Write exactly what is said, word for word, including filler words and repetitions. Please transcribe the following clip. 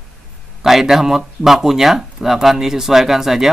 Kaidah bakunya, silakan disesuaikan saja.